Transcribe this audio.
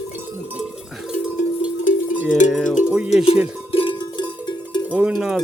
O yeşil koyun.